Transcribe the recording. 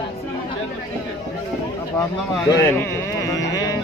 दोनों।